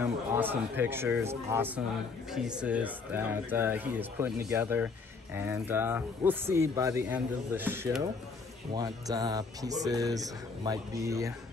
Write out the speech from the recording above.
Awesome pictures, awesome pieces that he is putting together, and we'll see by the end of the show what pieces might be